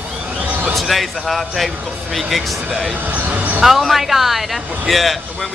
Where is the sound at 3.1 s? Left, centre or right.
Right.